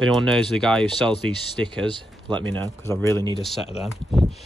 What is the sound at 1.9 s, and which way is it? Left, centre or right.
Speech, centre.